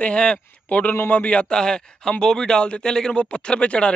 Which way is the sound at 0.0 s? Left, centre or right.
Left.